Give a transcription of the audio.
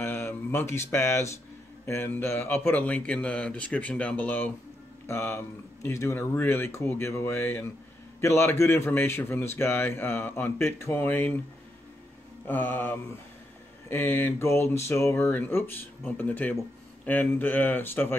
Monkey Spazz, and I'll put a link in the description down below. He's doing a really cool giveaway and get a lot of good information from this guy on Bitcoin and gold and silver and oops, bumping the table and stuff.